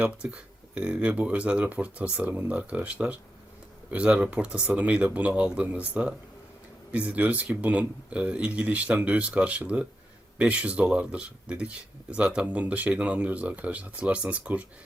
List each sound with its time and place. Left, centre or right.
0.0 s speech: centre